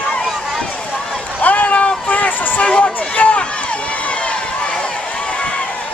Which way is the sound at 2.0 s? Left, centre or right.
Left.